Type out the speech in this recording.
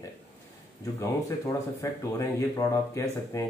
है। जो गाँव से थोड़ा सा इफेक्ट हो रहे हैं, ये प्लॉट आप कह सकते हैं।